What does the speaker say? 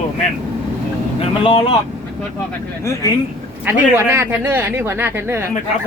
แม่น มันรอรอบ มันโคตรพอกระเทือน เฮ้ยอิง อันนี้หัวหน้าเทรนเนอร์ อันนี้หัวหน้าเทรนเนอร์ ยังไม่ครับ